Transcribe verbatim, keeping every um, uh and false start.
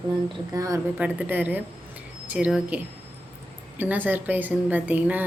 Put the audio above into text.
இருக்கேன். அவர் போய் படுத்துட்டார். சரி ஓகே, என்ன சர்ப்ரைஸ்ன்னு பார்த்தீங்கன்னா.